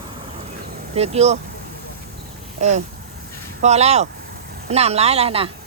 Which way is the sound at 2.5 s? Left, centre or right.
Right.